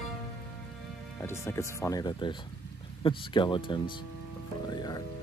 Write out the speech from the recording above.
I just think it's funny that there's skeletons in the front of the yard.